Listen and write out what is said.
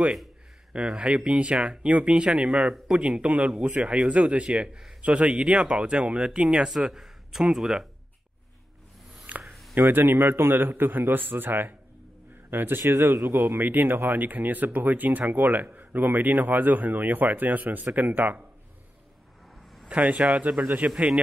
柜，还有冰箱，因为冰箱里面不仅冻的卤水，还有肉这些，所以说一定要保证我们的电量是充足的。因为这里面冻的都很多食材，这些肉如果没电的话，你肯定是不会经常过来。如果没电的话，肉很容易坏，这样损失更大。看一下这边这些配料。